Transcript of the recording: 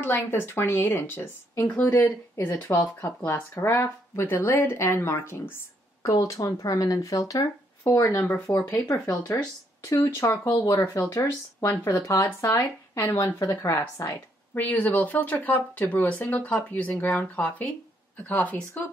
Length is 28 inches. Included is a 12-cup glass carafe with a lid and markings. Goldtone permanent filter, 4 number 4 paper filters, 2 charcoal water filters, one for the pod side and one for the carafe side. Reusable filter cup to brew a single cup using ground coffee, a coffee scoop.